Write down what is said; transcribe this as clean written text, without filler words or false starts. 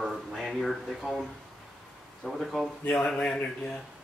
Or lanyard, they call them. Is that what they're called? Yeah, lanyard, yeah.